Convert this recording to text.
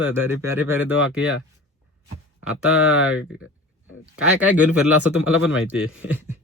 अरे प्यारे प्यारे दो आकिया. आता काय काय घेऊन फिरला असं तुम्हाला पण माहिती आहे.